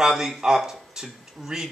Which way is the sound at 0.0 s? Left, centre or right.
Centre.